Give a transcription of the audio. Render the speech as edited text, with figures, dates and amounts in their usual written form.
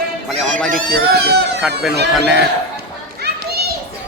মানে অনলাইনে কীভাবে টিকিট কাটবেন ওখানে।